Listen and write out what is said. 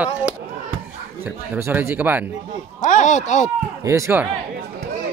Servisyo Reggie Caban. Out, out. Yes, score.